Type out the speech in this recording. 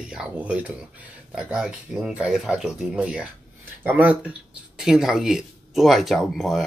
又去同大家傾偈，睇下做啲乜嘢。咁咧天口熱都係走唔開啊！